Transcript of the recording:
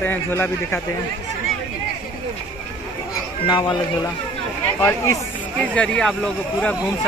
हैं, झूला भी दिखाते हैं, नाव वाला झूला। और इसके जरिए आप लोग पूरा घूम।